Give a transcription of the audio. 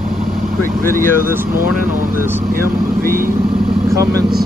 Quick video this morning on this MV Cummins.